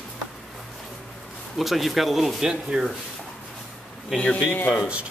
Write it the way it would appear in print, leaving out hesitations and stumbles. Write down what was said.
Looks like you've got a little dent here in your B post.